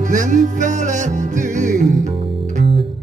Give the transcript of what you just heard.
Nem feledtünk.